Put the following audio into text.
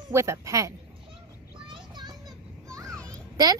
with a pen. Then